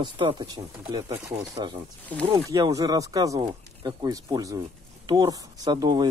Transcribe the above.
Достаточно для такого саженца. Грунт я уже рассказывал, какой использую. Торф, садовая.